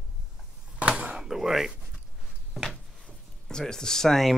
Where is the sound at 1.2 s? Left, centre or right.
Centre.